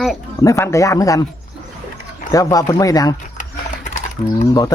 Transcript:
ในฝันก็ย้านเหมือนกัน แต่ว่าเพิ่นบ่เฮ็ดหยัง บอก